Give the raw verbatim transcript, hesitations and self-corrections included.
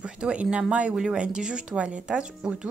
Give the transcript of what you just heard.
بوحدو، وإنما يوليو عندي جوج طواليطات.